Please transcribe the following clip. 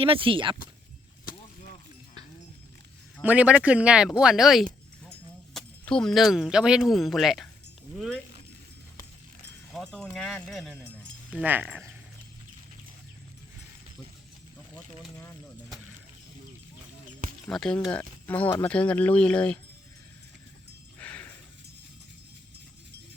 มาเสียบ มื้อนี้บ่ได้ขึ้นง่ายบักอ้วนเอ้ย ทุ่ม 1 เจ้าบ่เห็นหุ่งพู้นแหละ เฮ้ย ขอตัวงานเด้อนั่นน่ะ น่ะ ขอตัวงานโลดนั่นน่ะ มาถึงก็ มาฮอดมาถึงก็ลุยเลย